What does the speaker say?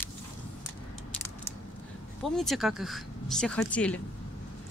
Помните, как их все хотели?